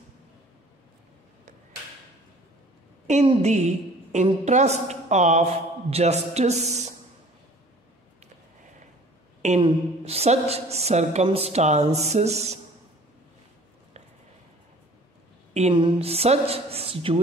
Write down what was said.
In the interest of justice, in such circumstances, in such